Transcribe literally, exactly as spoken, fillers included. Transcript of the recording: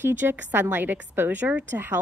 Strategic sunlight exposure to help.